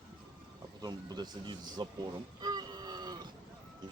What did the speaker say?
А потім буде сидіти з запором. І